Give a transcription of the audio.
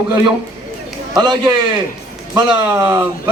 సౌకర్యం, అలాగే మన.